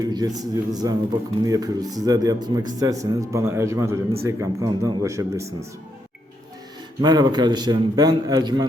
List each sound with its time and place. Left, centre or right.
0.0 s speech: centre
7.0 s speech: centre